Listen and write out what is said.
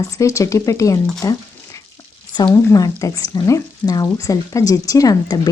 ಸಾಸಿವೆ ಚಟಿಪಟಿ ಅಂತ ಸೌಂಡ್ ಮಾಡಿದ ತಕ್ಷಣವೇ ನಾವು ಸ್ವಲ್ಪ ಜಜ್ಜಿರೋಂಥ.